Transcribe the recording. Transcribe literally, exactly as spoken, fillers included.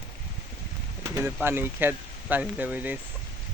এদিকে যে পানি, ক্ষেত পানিতে বেরিয়েছে।